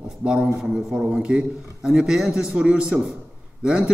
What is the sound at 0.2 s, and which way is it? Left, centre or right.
A man's voice, centre.